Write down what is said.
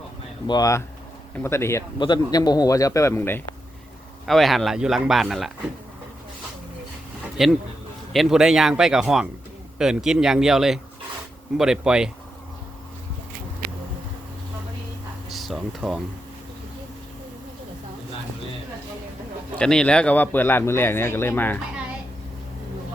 บ่ ยังบ่ทันได้เฮ็ด ยังบ่ฮู้ว่าจะเอาไปไว้หม่องใด เอาไว้หั่นล่ะ อยู่หลังบ้านนั่นล่ะ เห็นผู้ใดย่างไปก็ฮ้อง เอิ้นกินอย่างเดียวเลย มันบ่ได้ปล่อย สองทอง ก็นี่แหละ ก็ว่าเปิดร้านมื้อแรกเนี่ยก็เลยมา